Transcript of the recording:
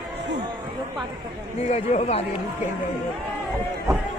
ठीक है, जो बात है।